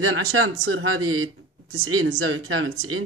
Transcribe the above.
إذا عشان تصير هذه 90، الزاوية كامل 90.